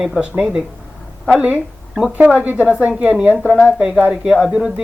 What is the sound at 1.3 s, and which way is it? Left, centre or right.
Speech, right.